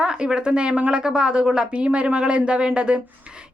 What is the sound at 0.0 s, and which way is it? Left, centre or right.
Speech, right.